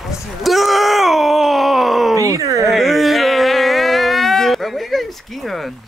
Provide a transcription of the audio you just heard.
Damn! Peter! Hey. Bro, where you got your ski on?